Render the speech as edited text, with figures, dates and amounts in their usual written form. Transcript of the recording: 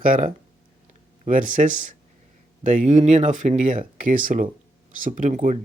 Versus the Union of India కేసులో supreme court.